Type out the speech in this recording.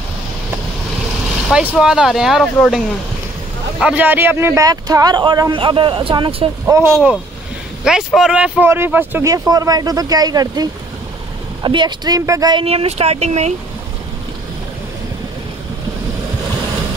भाई स्वाद आ रहे हैं यार ऑफ रोडिंग में। अब जा रही है अपनी बैक थार और हम अब अचानक से ओहो हो गाइस 4x4 भी फंस चुकी है, 4x2 तो क्या ही करती। अभी एक्सट्रीम पे गए नहीं हमने स्टार्टिंग में ही।